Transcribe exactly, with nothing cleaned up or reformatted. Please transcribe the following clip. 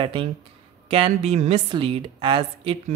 Setting can be mislead as it